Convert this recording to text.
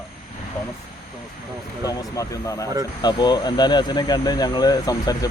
Thomas Mathew എന്നാണ്. അപ്പോൾ എന്തായാലും അച്ഛനെ കണ്ട് ഞങ്ങൾ സംസാരിച്ചപ്പോൾ.